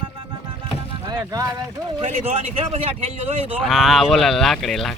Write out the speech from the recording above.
ઠેલી ધોવાની છે પછી આ ઠેલીઓ ધોઈ ધોવાની. હા, ઓલા લાકડે લાકડે.